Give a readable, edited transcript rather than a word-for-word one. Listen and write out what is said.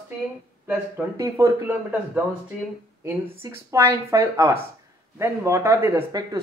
Upstream plus 24 kilometers downstream in 6.5 hours. Then what are the respective